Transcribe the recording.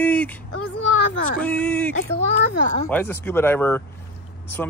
It was lava. Squeak. It's lava. Why is the scuba diver swimming?